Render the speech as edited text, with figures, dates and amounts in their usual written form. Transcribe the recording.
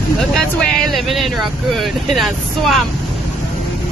Look, that's where I live in Rock Road, in a swamp.